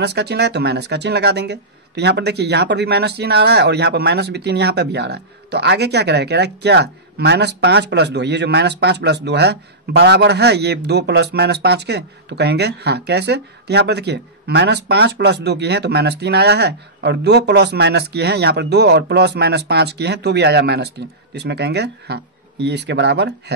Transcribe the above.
का चिन्ह है तो माइनस का चिन्ह लगा देंगे। तो यहाँ पर देखिए यहाँ पर भी माइनस चिन्ह आ रहा है और यहाँ पर माइनस भी 3 यहाँ पर भी आ रहा है। तो आगे क्या कह रहा है, कह रहा है क्या -5 प्लस 2, ये जो -5 प्लस 2 है बराबर है ये 2 प्लस -5 के, तो कहेंगे हाँ। कैसे, तो यहाँ पर देखिए -5 प्लस 2 किए हैं तो -3 आया है, और 2 प्लस माइनस किए हैं, यहाँ पर 2 और प्लस -5 किए हैं तो भी आया -3, तो इसमें कहेंगे हाँ ये इसके बराबर है।